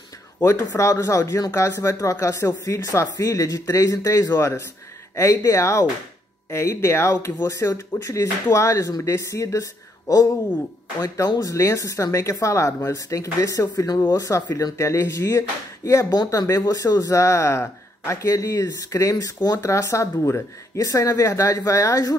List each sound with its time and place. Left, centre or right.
0.5 s speech: left
11.4 s speech: left